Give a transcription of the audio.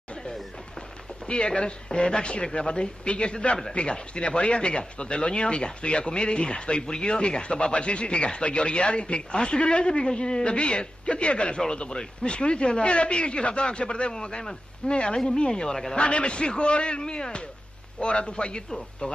Τι έκανες; Εντάξει, κύριε Απαντή. Πήγες στην τράπεζα. Πήγα. Στην εφορία. Πήγα. Στο τελωνείο. Πήγα. Στο Γιακουμίδη. Πήγα. Στο Υπουργείο. Πήγα. Στο Παπασίση. Πήγα. Στο Γεωργιάδη. Πήγα. Α, στο Γεωργιάδη δεν πήγα, κύριε. Δεν πήγες. Και τι έκανες όλο το πρωί; Με συγχωρείτε, αλλά. Δεν πήγες και σε αυτό να ξεπερδεύουμε καημένα. Ναι, αλλά είναι μία η ώρα κατά. Α, ναι, με συγχωρείς, μία η ώρα. Ώρα του φαγητού. Το